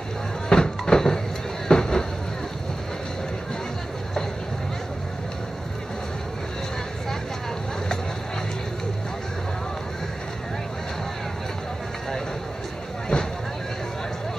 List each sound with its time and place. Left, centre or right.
0.5 s music: left
1.7 s a sound: left
13.1 s vehicle: left